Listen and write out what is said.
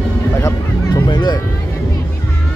ไปครับชมไปเรื่อย